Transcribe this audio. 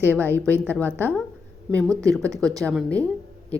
సేవ అయిపోయిన తర్వాత మేము తిరుపతికి వచ్చామండి.